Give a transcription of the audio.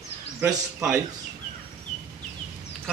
Brush pipes.